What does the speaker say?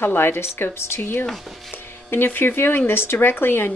Kaleidoscopes to You. And if you're viewing this directly on